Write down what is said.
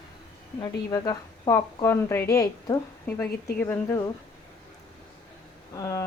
ನೋಡಿ, ಇವಾಗ popcorn ready ಆಯಿತು. ಇವಾಗ ಇತ್ತಿಗೆ ಬಂದು.